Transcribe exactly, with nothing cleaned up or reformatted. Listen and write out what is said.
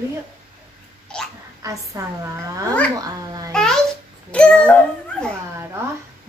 Yuk. Assalamualaikum.